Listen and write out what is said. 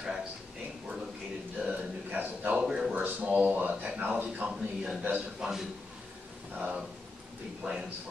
Trax Inc. We're located in Newcastle, Delaware. We're a small technology company, investor-funded. Big plans for